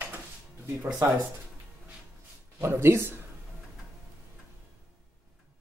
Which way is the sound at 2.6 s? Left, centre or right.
Right.